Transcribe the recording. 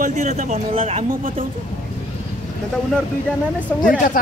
गल्ती रहेछ भन्नु होला, म पत्याउँछु। त्यो त उनीहरू दुईजना नै सँगै।